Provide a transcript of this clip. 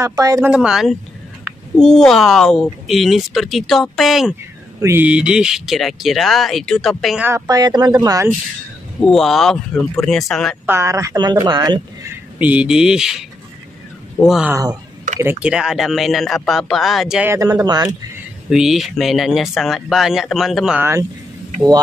Apa ya teman-teman? Wow, ini seperti topeng. Widih, kira-kira itu topeng apa ya teman-teman? Wow, lumpurnya sangat parah teman-teman. Widih. Wow, kira-kira ada mainan apa-apa aja ya teman-teman. Wih, mainannya sangat banyak teman-teman. Wow.